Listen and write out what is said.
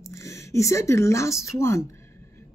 He said the last one.